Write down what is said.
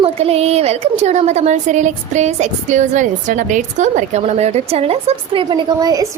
மக்களே, welcome to நம்ம Tamil serial express. Exclusive and instant அப்டேட்ஸ்க்கு மறக்காம நம்ம யூடியூப் சேனலை சப்ஸ்கிரைப் பண்ணிக்கோங்க. எஸ்.